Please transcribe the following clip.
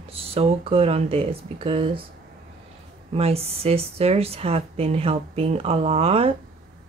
So good on this because my sisters have been helping a lot.